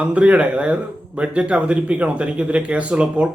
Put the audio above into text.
മന്ത്രിയുടെ, അതായത് ബഡ്ജറ്റ് അവതരിപ്പിക്കണം, തനിക്കെതിരെ കേസുള്ളപ്പോൾ.